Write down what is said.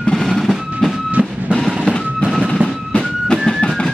(no speech)